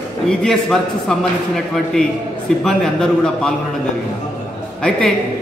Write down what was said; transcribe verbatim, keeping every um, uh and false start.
EGS works సంబంధించినటువంటి సిబ్బంది అందరూ కూడా పాల్గొనడం జరిగింది. అయితే.